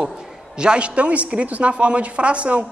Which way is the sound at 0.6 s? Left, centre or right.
Centre.